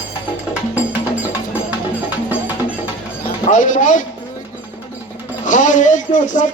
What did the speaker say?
आणि मग हा एक दिवसात.